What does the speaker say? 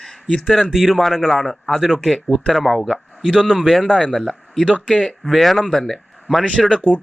ഇത്തരം തീരുമാനങ്ങളാണ് അതിനൊക്കെ ഉത്തരമാവുക. ഇതൊന്നും വേണ്ട എന്നല്ല, ഇതൊക്കെ വേണം തന്നെ. മനുഷ്യരുടെ.